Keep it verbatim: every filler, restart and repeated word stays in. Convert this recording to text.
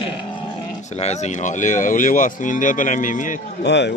سلعه زينة اللي واصلين دابا العميم ياك؟ هاي.